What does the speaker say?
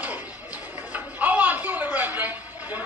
I want to the brethren.